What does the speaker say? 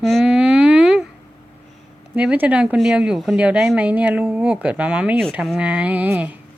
เดวิดจะนอนคนเดียวอยู่คนเดียวได้ไหมเนี่ยลูก เกิดมามาไม่อยู่ทำไง?